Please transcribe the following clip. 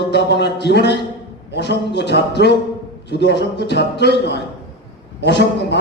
অধ্যাপনার জীবনে অসংখ্য ছাত্র, শুধু অসংখ্য ছাত্রই নয়, অসংখ্য।